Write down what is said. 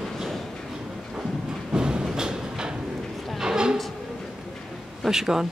Stand. Where's she gone?